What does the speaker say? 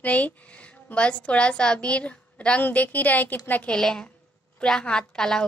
नहीं, बस थोड़ा सा अबीर रंग देख ही रहे हैं कितना खेले हैं, पूरा हाथ काला हो।